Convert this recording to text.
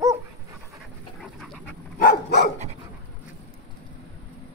(no speech)